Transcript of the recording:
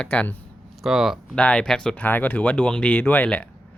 กัน ก็ได้แพ็คสุดท้ายก็ถือว่าดวงดีด้วยแหละ